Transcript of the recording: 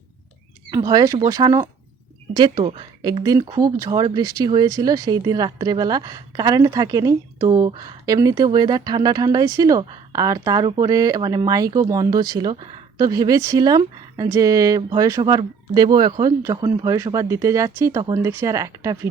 Voice বসানো যেত। একদিন খুব ঝড় বৃষ্টি হয়েছিল, সেই দিন রাত্রেবেলা কারেন্ট থাকেনি। তো এমনিতে ওয়েদার ঠান্ডা ঠান্ডাই ছিল, আর তার উপরে মানে মাইকও বন্ধ ছিল। তো ভেবেছিলাম যে ভয়েস ওভার দেবো এখন, যখন ভয়েস ওভার দিতে যাচ্ছি তখন দেখছি আর একটা।